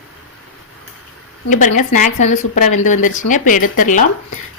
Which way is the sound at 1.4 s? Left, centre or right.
Left.